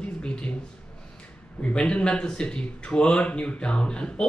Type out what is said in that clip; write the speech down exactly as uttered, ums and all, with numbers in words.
These meetings, we went and met the city, toured Newtown, and